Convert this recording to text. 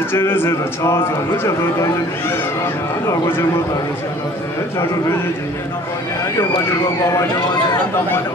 སྤྱན་རས་གཟིགས་ལ་ཕྱག་འཚལ་ལོ། ཞབས་ཏོག་དང་ནི་མི་ལ་གོ་ཆེན་པོ་དང་ནི་ཞལ་ལ་ཕྱག་དྲུག་ལུས་ཉིད་ཀྱི་ཡིན་ནོ།